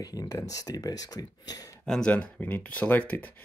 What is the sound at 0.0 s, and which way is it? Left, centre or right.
Speech, left.